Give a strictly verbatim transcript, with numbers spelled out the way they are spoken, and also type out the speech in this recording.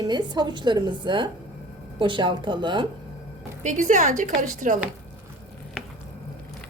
Havuçlarımızı boşaltalım ve güzelce karıştıralım.